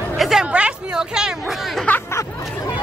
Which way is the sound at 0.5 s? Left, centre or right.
Centre.